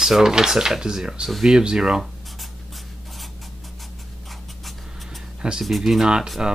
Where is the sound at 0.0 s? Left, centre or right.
Centre.